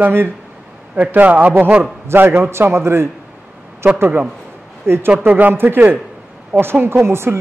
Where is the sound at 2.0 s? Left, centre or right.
Right.